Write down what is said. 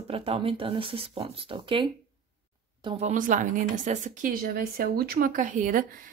Pra tá aumentando esses pontos, tá ok? Então, vamos lá, meninas. Essa aqui já vai ser a última carreira.